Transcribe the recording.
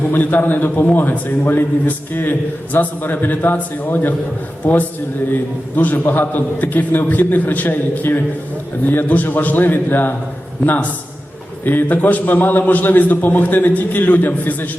Гуманітарної допомоги, це інвалідні візки, засоби реабілітації, одяг, постіль і дуже багато таких необхідних речей, які є дуже важливі для нас. І також ми мали можливість допомогти не тільки людям фізично.